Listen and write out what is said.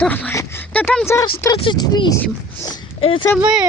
Та там зараз 38. Це ми.